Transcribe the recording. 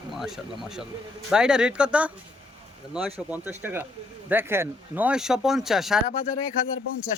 মাশাআল্লাহ মাশাআল্লাহ। ভাই এটা রেট কত? 950 টাকা। দেখেন 950, সারা বাজারে 1050।